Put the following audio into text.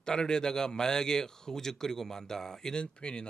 따르려다가 마약에 허우적거리고 만다. 이런 표현이.